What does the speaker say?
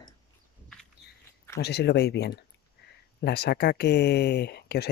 No sé si lo veis bien. La saca que os he